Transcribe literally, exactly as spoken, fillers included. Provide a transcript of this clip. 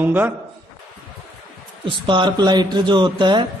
Spark lighter जो होता है।